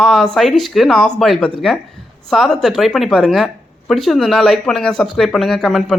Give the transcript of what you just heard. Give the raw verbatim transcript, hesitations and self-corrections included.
சைடிஷ்க்கு நான் half boil பார்த்துருக்கேன். சாதத்தை ட்ரை பண்ணி பாருங்கள். பிடிச்சிருந்ததுன்னா லைக் பண்ணுங்கள், சப்ஸ்கிரைப் பண்ணுங்கள், கமெண்ட் பண்ணுங்கள்.